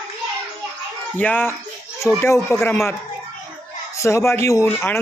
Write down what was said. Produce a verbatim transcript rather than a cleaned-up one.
या छोट्या उपक्रमात सहभागी होऊन आनंद.